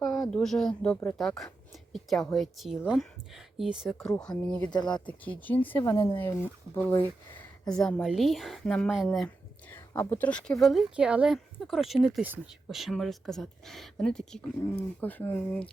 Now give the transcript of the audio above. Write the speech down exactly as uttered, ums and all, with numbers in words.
Дуже добре так підтягує тіло. Її свекруха мені віддала такі джинси, вони неї були замалі, на мене або трошки великі, але, ну, коротше, не тиснуть, ось що можу сказати. Вони такі.